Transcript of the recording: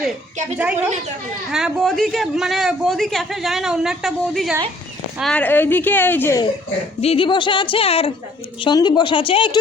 যাই হোক, হ্যাঁ বৌদিকে মানে বৌদি ক্যাফে যায় না, অন্য একটা বৌদি যায়। আর এইদিকে এই যে দিদি বসে আছে আর সন্দীপ বসে আছে। একটু।